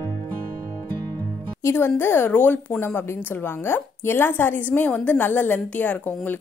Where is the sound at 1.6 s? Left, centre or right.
Left.